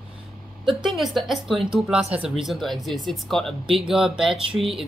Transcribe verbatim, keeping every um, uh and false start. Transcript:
The thing is, the S twenty-two Plus has a reason to exist. It's got a bigger battery,